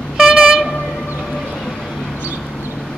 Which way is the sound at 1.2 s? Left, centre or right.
Centre.